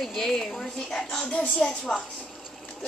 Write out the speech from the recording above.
The game. Where's the? Oh, there's the Xbox.